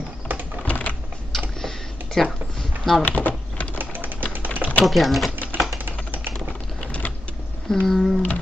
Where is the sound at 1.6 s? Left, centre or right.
Centre.